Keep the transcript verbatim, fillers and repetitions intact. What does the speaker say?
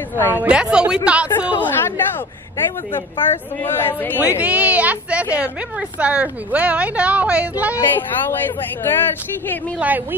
That's what we thought too. I know. They was the first ones. We did. I said that memory served me well. Ain't they always late? They always late. Girl, she hit me like we.